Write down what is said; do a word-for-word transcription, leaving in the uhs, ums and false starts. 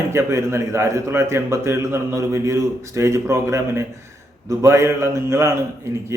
എനിക്ക് ആ പേര് നൽകിയത്. ആയിരത്തി തൊള്ളായിരത്തി എൺപത്തി ഏഴിൽ നടന്ന ഒരു വലിയൊരു സ്റ്റേജ് പ്രോഗ്രാമിന് ദുബായിലുള്ള നിങ്ങളാണ് എനിക്ക്.